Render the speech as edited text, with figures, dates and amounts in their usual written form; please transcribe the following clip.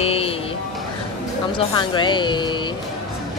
I'm so hungry.